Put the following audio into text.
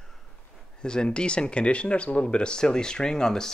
Is in decent condition. There's a little bit of silly string on the